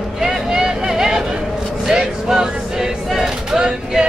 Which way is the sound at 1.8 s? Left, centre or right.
Centre.